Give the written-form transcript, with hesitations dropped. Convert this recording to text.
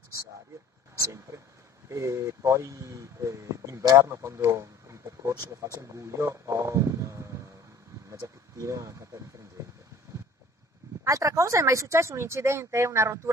Necessarie, sempre. E poi d'inverno, quando un percorso lo faccio al buio, ho una giacchettina catarifrangente. Altra cosa, è mai successo un incidente, una rottura?